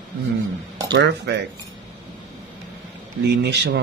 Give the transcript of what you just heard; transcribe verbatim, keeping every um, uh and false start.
Mm, perfect. Linis siya.